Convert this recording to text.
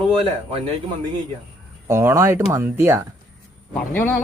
പോലെ വന്യക്ക് മന്തി കഴിക്കാം. ഓണമായിട്ട് മന്തിയാ. പറഞ്ഞ പോലെ.